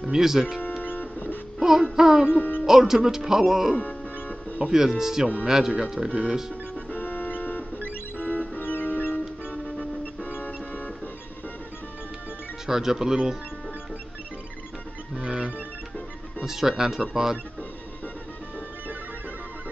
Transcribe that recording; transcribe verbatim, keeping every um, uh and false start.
The music. I am ultimate power. Hope he doesn't steal magic after I do this. Charge up a little. Uh, let's try Anthropod.